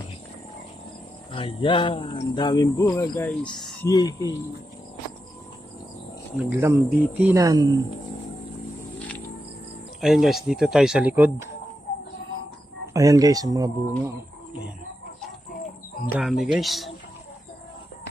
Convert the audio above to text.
Ayan, daming bunga guys. Yay! Naglambitinan. Ayan guys, dito tayo sa likod. Ayan guys, ang mga bunga. Oh. Ayan. Ang dami guys.